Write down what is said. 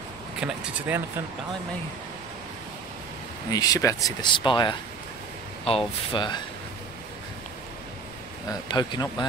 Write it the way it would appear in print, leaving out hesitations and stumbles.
Connected to the elephant behind me. And you should be able to see the spire of poking up there.